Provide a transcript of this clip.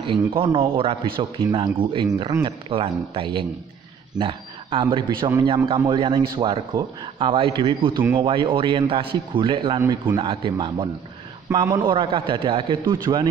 Ing kono ora bisa ginanggu ing renget lan teyeng. Nah, amrih bisa ngenyam kamulyan ing swarga, awake dhewe kudu ngowahi orientasi golek lan migunakake mamon. Mamon ora kadadekake tujuan.